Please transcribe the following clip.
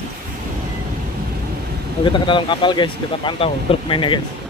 Kita ke dalam kapal guys, kita pantau truk mainnya guys.